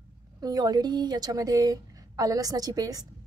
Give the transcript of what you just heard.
मी already याच्यामध्ये आलं लसणाची पेस्ट.